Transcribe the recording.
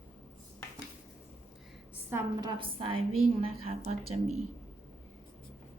สำหรับสายวิ่งนะคะก็จะมี